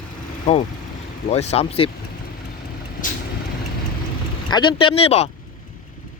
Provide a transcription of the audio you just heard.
โอ้ 130 เอาจนเต็มนี่บ่